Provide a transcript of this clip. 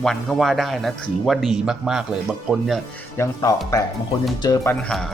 วันก็ว่าได้นะ ถือว่าดีมากๆเลย บางคนเนี่ยยังต่อแตะบางคนยังเจอปัญหา